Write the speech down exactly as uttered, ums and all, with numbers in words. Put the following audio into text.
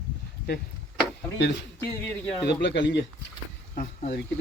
ஏ, அப்படியே வீடு இதை போல கழிங்க. ஆ, அதை விற்கிறது.